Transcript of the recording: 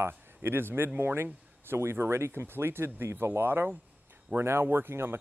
It is mid-morning, so we've already completed the Velato. We're now working on the